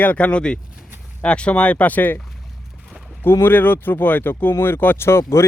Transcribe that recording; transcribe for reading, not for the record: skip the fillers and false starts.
দিঘালখা নদী এক সময় পাশে কুমুরের রোদ হয়তো, কুমুর, কচ্ছপ, ঘড়ি।